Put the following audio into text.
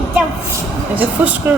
এই যে ফুস করে।